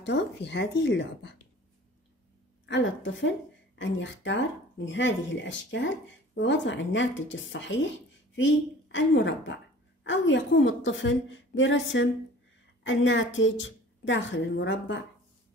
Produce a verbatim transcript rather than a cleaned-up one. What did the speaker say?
في هذه اللعبة. على الطفل أن يختار من هذه الأشكال ووضع الناتج الصحيح في المربع، أو يقوم الطفل برسم الناتج داخل المربع.